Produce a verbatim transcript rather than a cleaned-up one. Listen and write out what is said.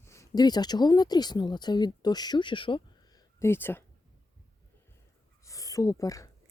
Дивіться, а чого вона тріснула? Це від дощу чи що? Дивіться. Супер.